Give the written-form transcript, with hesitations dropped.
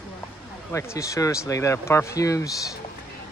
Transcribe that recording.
Like t-shirts, like their perfumes.